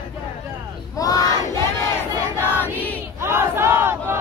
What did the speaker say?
معلم زندانی آزاد.